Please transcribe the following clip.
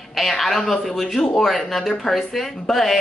And I don't know if it was you or another person, but